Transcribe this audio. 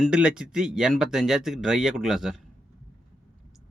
2,85,000க்கு ட்ரையாக கொடுக்கலாம் சார்.